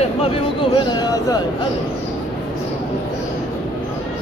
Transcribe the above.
ما في وقوف هنا يا زايد.